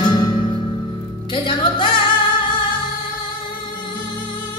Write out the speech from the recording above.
Que ya no te.